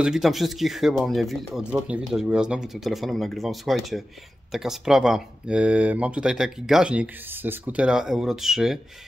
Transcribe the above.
Witam wszystkich, chyba mnie odwrotnie widać, bo ja znowu tym telefonem nagrywam. Słuchajcie, taka sprawa. Mam tutaj taki gaźnik ze skutera Euro 3.